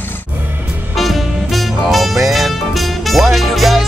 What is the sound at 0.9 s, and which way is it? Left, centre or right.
Music, centre.